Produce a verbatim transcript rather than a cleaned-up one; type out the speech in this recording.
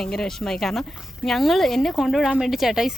ഭയങ്കര വിഷമമായി. കാരണം ഞങ്ങൾ എന്നെ കൊണ്ടുവിടാൻ വേണ്ടി ചേട്ടായി.